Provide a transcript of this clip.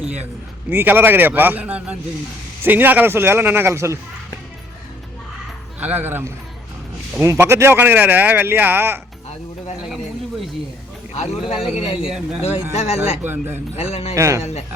நீ கலராகிறியாப்பா? சரி, நீ கலர் சொல்லு. வெள்ளை என்ன கலர் சொல்லு. உன் பக்கத்துலேயே உட்காந்துக்கிறாரு வெள்ளையா. அது கூட வெள்ளை கிடையாது. அது கூட வெள்ளை கிடையாது. இதோ இதுதான் வெள்ளை. வெள்ளைன்னா இதுதான் வெள்ளை.